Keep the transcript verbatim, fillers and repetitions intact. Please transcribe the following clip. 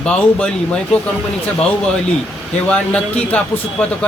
बाहुबली, मैको कंपनीचं बाहुबली हे वाण नक्की कापूस उत्पादक.